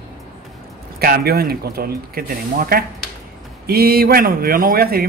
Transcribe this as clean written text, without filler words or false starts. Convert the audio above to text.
Cambios en el control que tenemos acá. Y bueno, yo no voy a seguir.